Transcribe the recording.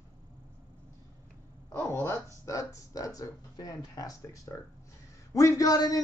Oh, well, that's a fantastic start. We've got an